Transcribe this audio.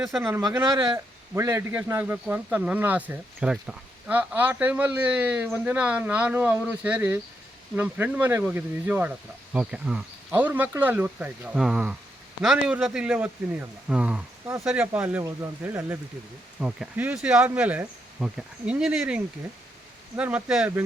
Sir, ನನ್ನ ಮಗನಾರೇ ಒಳ್ಳೆ education ಆಗಬೇಕು ಅಂತ ನನ್ನ ಆಸೆ. ಆ ಟೈಮಲ್ಲಿ ಒಂದಿನ ನಾನು ಅವರು ಸೇರಿ ನಮ್ಮ ಫ್ರೆಂಡ್ ಮನೆಗೆ ಹೋಗಿದ್ವಿ ವಿಜಯವಾಡ ಹತ್ರ. ಅವ್ರ ಮಕ್ಕಳು ಅಲ್ಲಿ ಓದ್ತಾ ಇದ್ರು. ಹಾಂ ಹಾಂ ನಾನು ಇವ್ರ ಜೊತೆ ಇಲ್ಲೇ ಓದ್ತೀನಿ ಅಂದ. ಹಾಂ, ಸರಿಯಪ್ಪ, ಅಲ್ಲೇ ಓದು ಅಂತೇಳಿ ಅಲ್ಲೇ ಬಿಟ್ಟಿದ್ವಿ. PUC ಆದಮೇಲೆ ಇಂಜಿನಿಯರಿಂಗ್ಗೆ ನಾನು ಮತ್ತೆ.